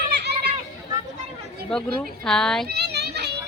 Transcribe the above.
Bagru, हाय.